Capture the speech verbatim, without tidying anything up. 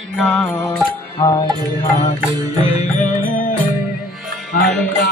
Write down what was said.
Krishna, Hare Hare, Hare.